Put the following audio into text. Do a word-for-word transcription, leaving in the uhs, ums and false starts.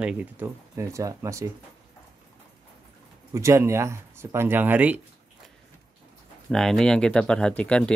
Kayak gitu tuh, masih hujan ya sepanjang hari. Nah, ini yang kita perhatikan di